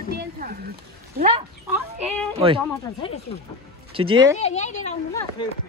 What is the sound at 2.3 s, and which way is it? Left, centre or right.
Speech, centre.